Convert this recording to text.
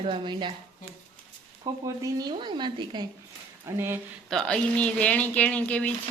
માંડ્યા. ફોફોતી નહીં હોય એમાંથી કાંઈ. અને તો અહીંની રેણી કેણી કેવી છે?